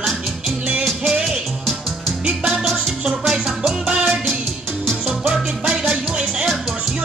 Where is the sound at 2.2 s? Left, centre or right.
Right.